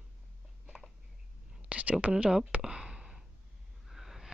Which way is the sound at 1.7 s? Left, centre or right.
Right.